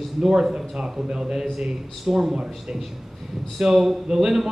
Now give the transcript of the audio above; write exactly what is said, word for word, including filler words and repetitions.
North of Taco Bell, that is a stormwater station. So the Linamar.